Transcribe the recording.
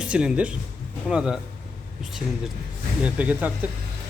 Silindir. Buna da 3 silindir LPG taktık.